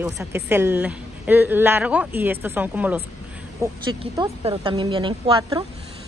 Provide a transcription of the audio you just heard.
O sea que es el largo y estos son como los chiquitos, pero también vienen 4.